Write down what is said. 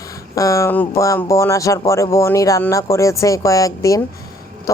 বোন আসার পরে বোনই রান্না করেছে কয়েকদিন। তো।